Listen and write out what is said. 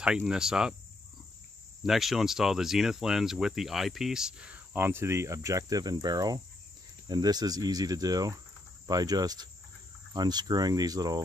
Tighten this up. Next, you'll install the Zenith lens with the eyepiece onto the objective and barrel. And this is easy to do by just unscrewing these little